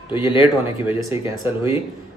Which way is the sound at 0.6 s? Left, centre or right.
Centre.